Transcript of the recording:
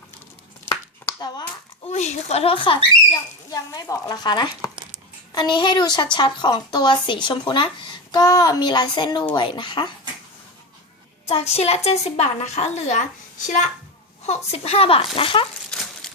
แต่ว่า อุ้ยขอโทษค่ะ ยังไม่บอกราคานะ อันนี้ให้ดูชัดๆของตัวสีชมพูนะ ก็มีลายเส้นด้วยนะคะ จากชิ้นละ 70 บาทนะคะ เหลือชิ้นละ 65 บาทนะคะ